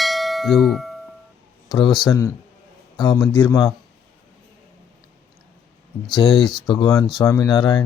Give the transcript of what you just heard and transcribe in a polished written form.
એવું પ્રવચન આ મંદિરમાં. જય ભગવાન સ્વામિનારાયણ.